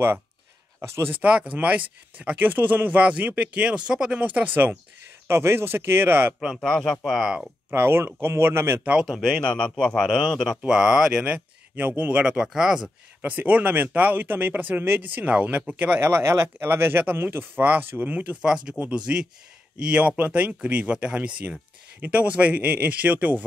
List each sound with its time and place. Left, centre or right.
0.7 s speech: right
1.1 s speech: centre
5.3 s speech: right
6.6 s a man's voice: centre
7.7 s speech: right
9.2 s speech: centre
10.6 s speech: centre
11.2 s a sound: right
12.0 s speech: centre
13.2 s speech: right
16.0 s speech: right